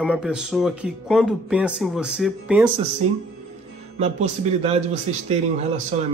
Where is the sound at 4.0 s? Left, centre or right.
Centre.